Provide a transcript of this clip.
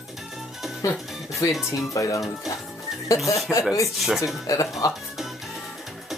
If we had Teamfight on, we could. Yeah, that's true. Took that off.